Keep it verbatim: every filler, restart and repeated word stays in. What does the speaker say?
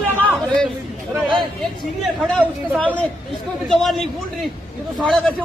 एक सीनियर खड़ा है उसके सामने, इसको भी जबान नहीं खुल रही, ये तो साढ़े कैसे।